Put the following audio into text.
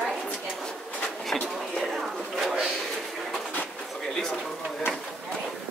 Ok, listo.